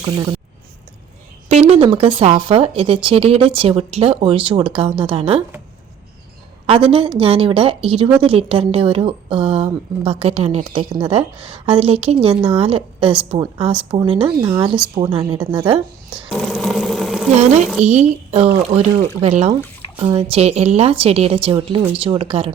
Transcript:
പിന്നെ നമുക്ക് സാഫ് ഇത് ചെടിയുടെ ചുവട്ടിൽ ഒഴിച്ചു കൊടുക്കാവുന്നതാണ്. അതിന് ഞാനിവിടെ 20 ലിറ്ററിന്റെ ഒരു ബക്കറ്റാണ് എടുത്തേക്കുന്നത്. അതിലേക്ക് ഞാൻ 4 സ്പൂൺ, ആ സ്പൂണിന് 4 സ്പൂണാണ് ഇടുന്നത്. ഞാൻ ഈ ഒരു വെള്ളം എല്ലാ ചെടിയുടെ ചുവട്ടിലും ഒഴിച്ചു കൊടുക്കാറുണ്ട്.